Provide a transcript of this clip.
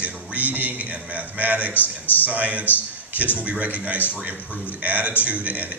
In reading and mathematics and science. Kids will be recognized for improved attitude and